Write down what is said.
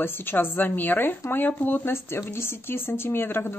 Сейчас замеры. Моя плотность в 10 сантиметрах.